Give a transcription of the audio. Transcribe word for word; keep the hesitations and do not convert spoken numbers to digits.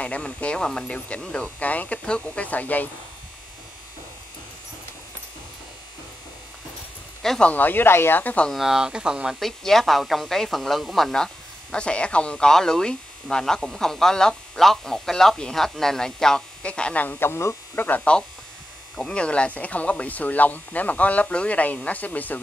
Để mình kéo và mình điều chỉnh được cái kích thước của cái sợi dây. Cái phần ở dưới đây á, cái phần cái phần mà tiếp giáp vào trong cái phần lưng của mình đó, nó sẽ không có lưới và nó cũng không có lớp lót một cái lớp gì hết, nên là cho cái khả năng chống nước rất là tốt, cũng như là sẽ không có bị sùi lông. Nếu mà có lớp lưới ở đây nó sẽ bị sùi.